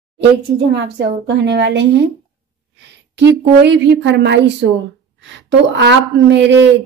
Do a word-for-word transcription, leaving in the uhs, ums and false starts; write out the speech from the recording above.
एक चीज़ हम आपसे और कहने वाले हैं कि कोई भी फरमाइश हो तो आप मेरे।